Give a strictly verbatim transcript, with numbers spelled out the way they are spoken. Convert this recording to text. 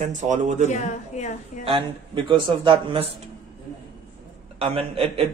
All over the room. Yeah, yeah, yeah. And because of that mist, I mean, it, it.